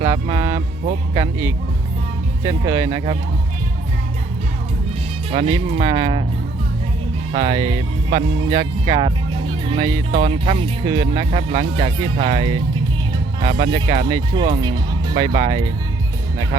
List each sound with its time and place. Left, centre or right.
0.0 s speech: centre
5.3 s speech: right
7.3 s speech: centre